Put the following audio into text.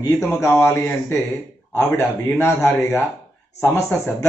సంగీతము కావాలి అంటే ఆవిడ వీణాధారిగా సమస్త శబ్ద.